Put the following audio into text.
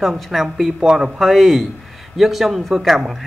ក្នុងឆ្នាំ2020យើងខ្ញុំនឹងធ្វើការបង្ហាញ។